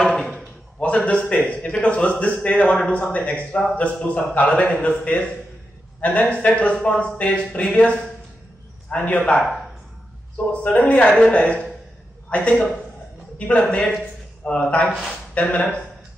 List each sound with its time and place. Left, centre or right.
0.0 s drawer open or close: centre
0.7 s speech: left
9.4 s speech: centre
10.3 s speech: left